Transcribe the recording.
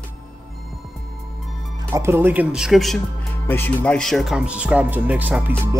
I'll put a link in the description. Make sure you like, share, comment, subscribe. Until next time, peace and blessings.